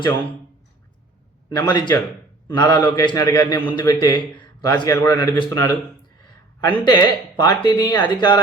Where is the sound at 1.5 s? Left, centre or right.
Centre.